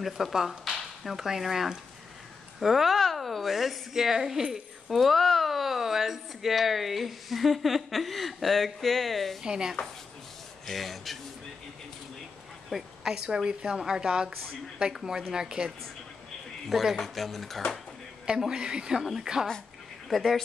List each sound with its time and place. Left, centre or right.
0.0 s speech: centre
9.4 s a woman's voice: centre
10.7 s speech: centre
12.6 s a sound: centre
13.1 s a woman's voice: centre
16.6 s speech: centre
18.2 s a woman's voice: centre
20.1 s speech: centre